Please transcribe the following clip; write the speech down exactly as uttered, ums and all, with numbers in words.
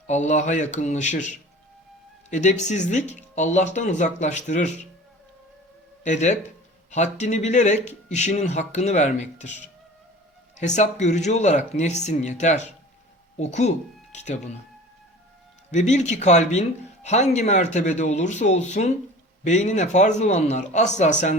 Allah'a yakınlaşır. Edepsizlik Allah'tan uzaklaştırır. Edep, haddini bilerek işinin hakkını vermektir. Hesap görücü olarak nefsin yeter. Oku kitabını. Ve bil ki kalbin hangi mertebede olursa olsun beynine farz olanlar asla senden